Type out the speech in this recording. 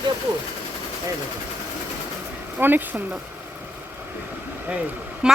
আপু, এই দেখেন। অনেক সুন্দর। এই যে।